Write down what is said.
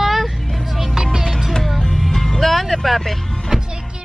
¿Dónde, papi?